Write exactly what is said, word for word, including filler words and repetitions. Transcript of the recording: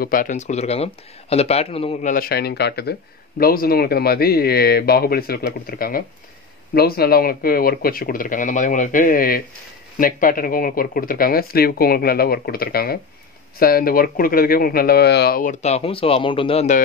Patterns கொடுத்துருக்காங்க. அந்த pattern வந்து உங்களுக்கு நல்லா ஷைனிங் காட்டுது. ப்ளவுஸ் வந்து உங்களுக்கு இந்த மாதிரி பாகுபலி சில்கில் கொடுத்துருக்காங்க. ப்ளவுஸ் நல்லா உங்களுக்கு ஒர்க் வச்சு கொடுத்துருக்காங்க. இந்த மாதிரி உங்களுக்கு நெக் பேட்டர்னுக்கும் உங்களுக்கு ஒர்க் கொடுத்துருக்காங்க. ஸ்லீவுக்கும் உங்களுக்கு நல்லா ஒர்க் கொடுத்துருக்காங்க. ச இந்த ஒர்க் கொடுக்குறதுக்கே உங்களுக்கு நல்லா ஒர்த் ஆகும். ஸோ அமௌண்ட் வந்து அந்த.